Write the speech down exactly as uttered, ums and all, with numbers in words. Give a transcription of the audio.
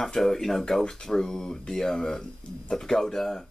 Have to, you know, go through the uh, the pagoda.